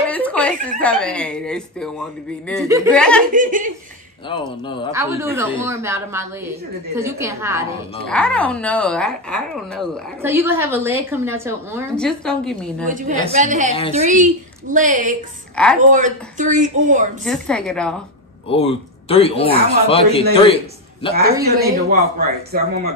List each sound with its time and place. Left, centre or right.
0.1 s a sound: centre
0.8 s speech: centre
3.3 s speech: right
4.3 s speech: centre
4.9 s a woman's voice: centre
8.0 s a woman's voice: centre
12.8 s speech: right
15.5 s speech: centre
15.8 s speech: right
17.2 s speech: centre
18.5 s a man's voice: centre
21.4 s a woman's voice: centre
21.8 s speech: right